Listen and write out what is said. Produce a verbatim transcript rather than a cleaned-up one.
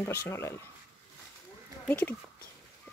പ്രശ്നമുള്ളതല്ലേ? നിക്ക്.